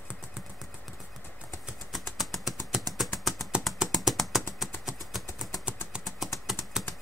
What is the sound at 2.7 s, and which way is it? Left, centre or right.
Vehicle, centre.